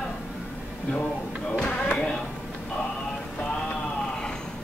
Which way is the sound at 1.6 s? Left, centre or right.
Left.